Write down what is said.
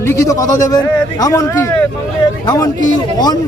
লিখিত কথা দেবেন। এমনকি অন।